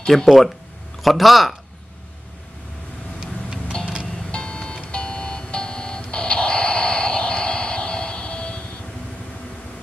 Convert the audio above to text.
เกมโปรด Contra